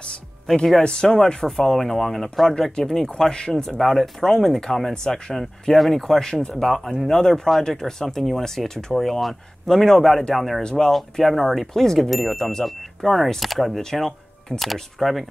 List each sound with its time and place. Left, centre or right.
0.8 s speech: centre
1.8 s speech: centre
7.1 s speech: centre
10.6 s speech: centre
10.9 s speech: centre